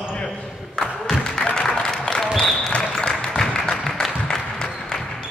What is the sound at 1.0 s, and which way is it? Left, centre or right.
Applause, centre.